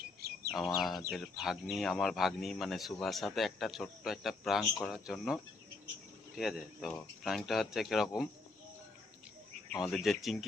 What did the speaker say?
আমাদের ভাগ্নি, আমার ভাগ্নি মানে সুভার সাথে একটা ছোট্ট একটা প্রাঙ্ক করার জন্য, ঠিক আছে? তো প্রাঙ্কটা হচ্ছে কীরকম, আমাদের যে চিঙ্কি।